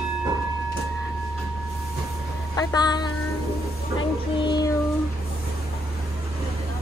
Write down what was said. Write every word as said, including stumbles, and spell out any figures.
Bye bye. Thank you.